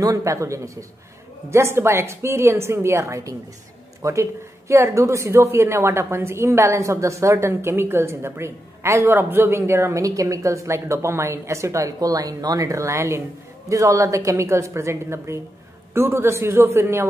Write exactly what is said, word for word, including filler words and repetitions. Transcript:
Known pathogenesis. Just by experiencing we are writing this. Got it? Here, due to schizophrenia, what happens? Imbalance of the certain chemicals in the brain. As we are observing, there are many chemicals like dopamine, acetylcholine, noradrenaline. These all are the chemicals present in the brain. Due to the schizophrenia,